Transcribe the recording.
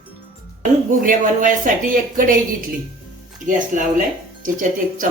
घुगऱ्या बनवायसाठी एक कढई घेतली, गॅस लावलाय, त्याच्यात एक.